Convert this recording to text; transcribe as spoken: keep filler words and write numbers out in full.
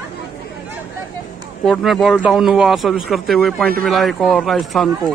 Court में ball down हुआ, service करते हुए पॉइंट मिला एक और राजस्थान को।